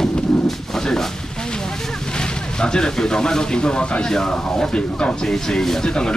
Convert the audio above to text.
啊，这啦，那这个白豆莫阁经过我介绍啦吼，我卖有够济济啊，这当然。